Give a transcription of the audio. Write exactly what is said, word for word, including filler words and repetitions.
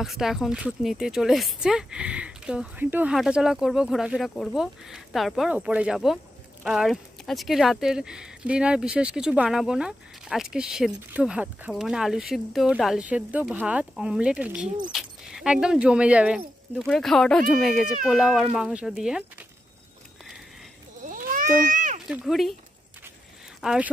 মাস্কটা এখন থুতনিতে চলে এসছে। তো একটু হাঁটাচলা করব, ঘোরাফেরা করব, তারপর ওপরে যাব। আর আজকে রাতের ডিনার বিশেষ কিছু বানাবো না, আজকে সেদ্ধ ভাত খাবো, মানে আলু সিদ্ধ, ডাল সেদ্ধ, ভাত, অমলেট আর ঘি, একদম জমে যাবে। দুপুরে খাওয়াটাও জমে গেছে পোলাও আর মাংস দিয়ে। তো একটু ঘুরি। আর।